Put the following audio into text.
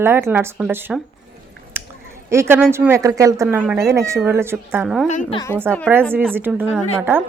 ఇట్లా నడుచుకుంటూ వచ్చినాం. ఇక్కడ నుంచి మేము ఎక్కడికి వెళ్తున్నాం అనేది నెక్స్ట్ వీడియోలో చెప్తాను. మీకు సర్ప్రైజ్ విజిట్ ఉంటుంది అనమాట.